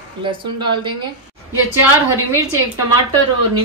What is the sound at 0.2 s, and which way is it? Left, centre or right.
Speech, centre.